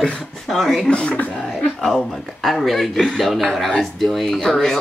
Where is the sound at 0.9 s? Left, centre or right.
Left.